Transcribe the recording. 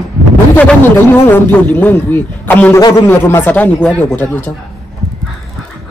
Na nĩkethwa nĩ Ngai nĩwe woombie ulimwengu ĩ, kamũndũ kaũtũmĩa tũmasatani kũya kekũtavya kyaũ?